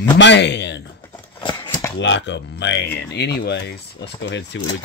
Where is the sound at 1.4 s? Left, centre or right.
Centre.